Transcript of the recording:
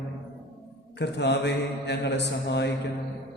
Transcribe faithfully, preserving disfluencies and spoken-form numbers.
കർത്താവെ, ഞങ്ങളെ സഹായിക്കണം.